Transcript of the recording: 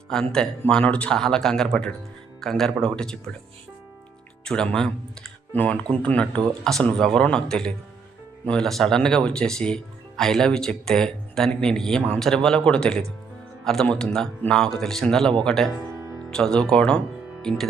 అంతే, మానవుడు చాలా కంగారు పడ్డాడు. కంగారు పడి ఒకటే చెప్పాడు, చూడమ్మా, నువ్వు అనుకుంటున్నట్టు అసలు నువ్వెవరో నాకు తెలియదు. నువ్వు ఇలా సడన్గా వచ్చేసి I love you చెప్తే దానికి నేను ఏం ఆన్సర్ ఇవ్వాలో కూడా తెలియదు. అర్థమవుతుందా? నాకు తెలిసిందల్లా ఒకటే, చదువుకోవడం, ఇంటి.